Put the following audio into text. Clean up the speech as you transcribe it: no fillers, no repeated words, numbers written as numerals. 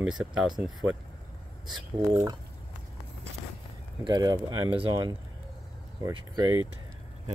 It's a 1,000-foot spool. I got it off Amazon. Works great.